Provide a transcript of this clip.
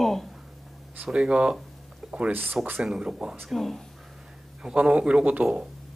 それがこれ側線の鱗なんですけど、他の鱗と。